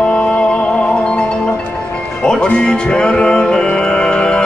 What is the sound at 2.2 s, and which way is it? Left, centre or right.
Music, centre.